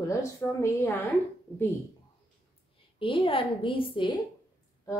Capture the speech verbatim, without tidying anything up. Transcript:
From A and B. A and B से।